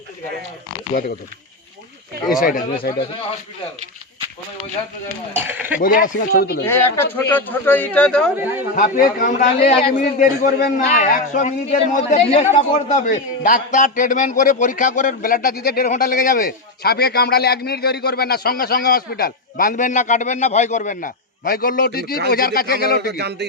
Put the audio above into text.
কুয়াতে কত? এই সাইড আছে, এই সাইড আছে। বৈদ্যনাথ সিংহের ছবি তুলে। একটা ছোট ছোট ইটা দাও। সাপে কামড়ালে 1 মিনিট দেরি করবেন না, 100 মিনিটের মধ্যে ভিএসটা করতে হবে। ডাক্তার ট্রিটমেন্ট করে পরীক্ষা করে ব্লাডটা দিতে 1.5 ঘন্টা লেগে যাবে। সাপে কামড়ালে 1 মিনিট দেরি করবেন না, সঙ্গে সঙ্গে হসপিটাল। বাঁধবেন না, কাটবেন না, ভয় করবেন না। ভয় করলেও টিকিট, ওঝার কাছে গেলেও টিকিট।